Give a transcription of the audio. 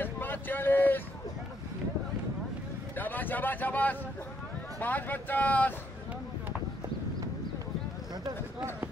5:46। शाबाश शाबाश शाबाश। 5:50।